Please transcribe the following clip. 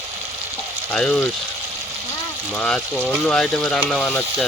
আয়ুষ, মা আজকে অন্য আইটেমে রান্না বানাচ্ছে।